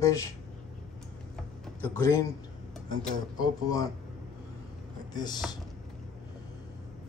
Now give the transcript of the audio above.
The green and the purple one, like this.